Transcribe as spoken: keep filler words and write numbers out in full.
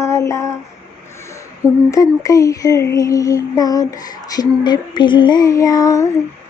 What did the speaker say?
லா. உந்தன் கைகளில் நான் சின்ன பிள்ளையாய்.